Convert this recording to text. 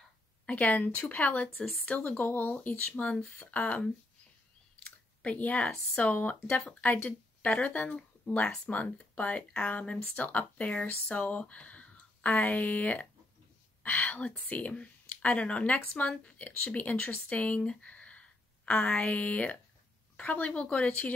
Again, 2 palettes is still the goal each month. But yeah, so definitely I did better than last month, but I'm still up there. So let's see. I don't know. Next month, it should be interesting. I probably will go to TJ.